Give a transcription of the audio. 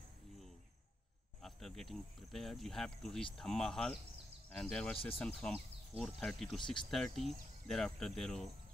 You, after getting prepared, you have to reach Dhamma Hall, and there was session from 4:30 to 6:30. Thereafter there